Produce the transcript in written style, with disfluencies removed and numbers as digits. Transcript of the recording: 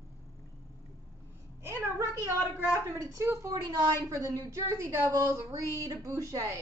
And a rookie autograph number 249 for the New Jersey Devils, Reid Boucher.